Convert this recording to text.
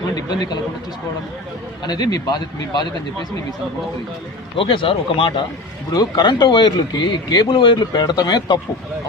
ఎటువంటి ఇబ్బంది కలగకుండా చూసుకోవడం అనేది మీ బాధ్యత అని చెప్పేసి మేము ఈ సందర్భంగా తెలియజేస్తాం. ఓకే సార్, ఒక మాట. ఇప్పుడు కరెంటు వైర్లకి కేబుల్ వైర్లు పెడతామే తప్పు.